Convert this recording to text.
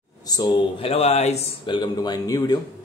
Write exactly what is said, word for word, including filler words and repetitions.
So hello guys, welcome to my new video.